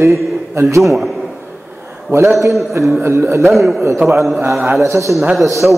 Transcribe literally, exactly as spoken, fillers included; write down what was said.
الجمعة. ولكن لم طبعا على أساس أن هذا الثوب.